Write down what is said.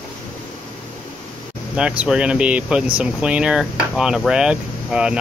Next, we're going to be putting some cleaner on a rag.